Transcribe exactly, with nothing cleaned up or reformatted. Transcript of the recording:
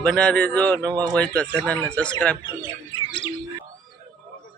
બના રહેજો. નવા હોય તો ચેનલને સબસ્ક્રાઈબ કરજો.